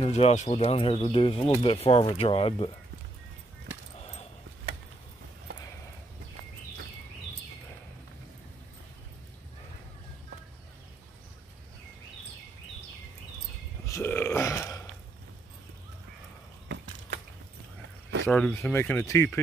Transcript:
Joshua down here to do. It's a little bit far of a drive, but so started making a teepee.